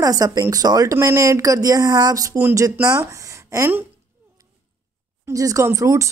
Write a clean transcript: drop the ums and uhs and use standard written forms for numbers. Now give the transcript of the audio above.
सा pink salt मैंने add कर दिया है हाफ स्पून जितना। एंड जिसको हम फ्रूट्स